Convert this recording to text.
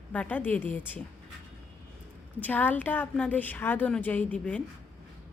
বাটা দিয়ে দিয়েছি। ঝালটা আপনাদের স্বাদ অনুযায়ী দিবেন।